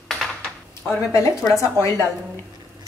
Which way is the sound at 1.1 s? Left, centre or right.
Left.